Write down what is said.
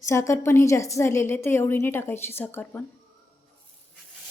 साखर पण ही जास्त झालेली आहे, तर एवढी नाही टाकायची साखर पण.